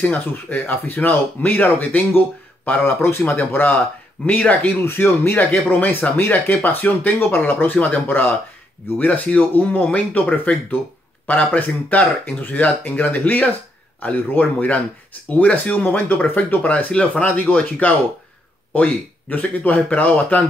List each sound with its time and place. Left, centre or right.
0.0 s speech: left
2.8 s speech: left
3.3 s speech: left
4.3 s speech: left
4.8 s speech: left
5.4 s speech: left
7.2 s speech: left
8.1 s speech: left
8.9 s speech: left